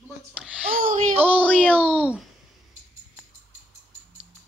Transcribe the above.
Oreo. Oreo.